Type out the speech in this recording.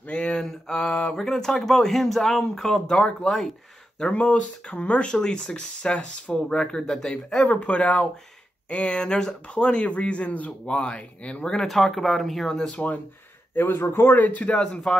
Man, we're going to talk about HIM's album called Darklight, their most commercially successful record that they've ever put out, and there's plenty of reasons why, and we're going to talk about them here on this one. It was recorded 2005.